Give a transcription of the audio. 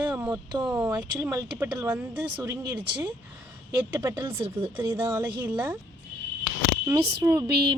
மொத்தம் actually multipetal வந்து சுருங்கிடுச்சு. 8 petals இருக்குது, தெரியுதா? அழகி இல்லை. Miss Ruby.